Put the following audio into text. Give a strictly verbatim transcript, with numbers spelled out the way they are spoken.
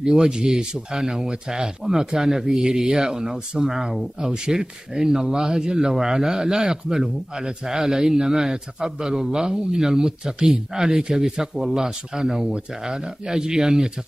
لوجهه سبحانه وتعالى. وما كان فيه رياء أو سمعة أو شرك فإن الله جل وعلا لا يقبله. قال تعالى: إنما يتقبل الله من المتقين. عليك بتقوى الله سبحانه وتعالى لأجل أن يتقبل.